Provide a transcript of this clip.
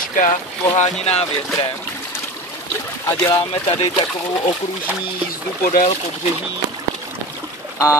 Poháněná větrem a děláme tady takovou okružní jízdu podél pobřeží. A